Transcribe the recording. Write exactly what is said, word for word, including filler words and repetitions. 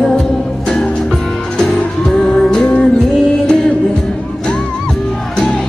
많은 이름에.